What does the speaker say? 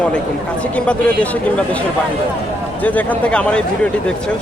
আলাইকুম। কাছে কিংবা দূরে, দেশে কিংবা দেশের বাইরে, যে যেখান থেকে আমার এই ভিডিওটি দেখছেন।